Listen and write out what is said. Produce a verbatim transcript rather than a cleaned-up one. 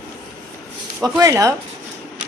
ఒకవేళ.